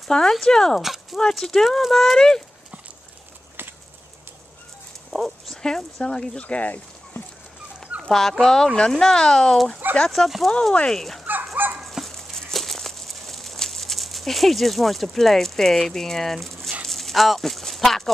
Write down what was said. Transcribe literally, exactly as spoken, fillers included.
Pancho, what you doing, buddy? Oh, Sam, sound like he just gagged. Paco, no, no. That's a boy. He just wants to play, Fabian. Oh, Paco.